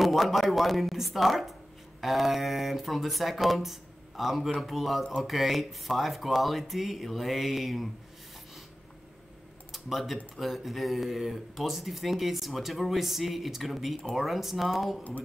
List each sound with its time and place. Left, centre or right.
0.0 s speech: centre
9.7 s typing: centre
10.3 s speech: centre